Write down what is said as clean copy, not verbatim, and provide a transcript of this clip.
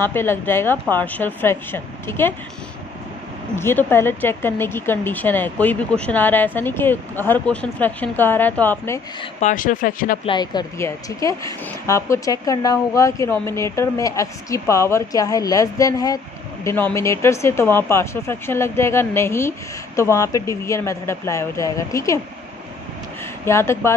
पे लग जाएगा पार्शियल फ्रैक्शन, ठीक है। ये तो पहले चेक करने की कंडीशन है। कोई भी क्वेश्चन आ रहा है, ऐसा नहीं कि हर क्वेश्चन फ्रैक्शन का आ रहा है तो आपने partial fraction apply कर दिया है, ठीक है। आपको चेक करना होगा कि नॉमिनेटर में x की पावर क्या है, लेस देन है डिनोमिनेटर से, तो वहाँ पार्शियल फ्रैक्शन लग जाएगा, नहीं तो वहाँ पे division method apply हो जाएगा, ठीक है। यहाँ तक बात।